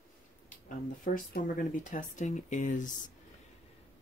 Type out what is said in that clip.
The first one we're going to be testing is